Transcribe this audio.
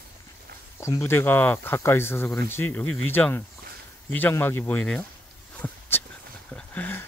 군부대가 가까이 있어서 그런지 여기 위장막이 보이네요.